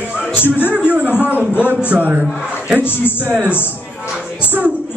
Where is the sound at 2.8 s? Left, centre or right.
Left.